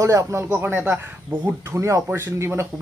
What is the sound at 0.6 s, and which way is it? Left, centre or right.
Speech, right.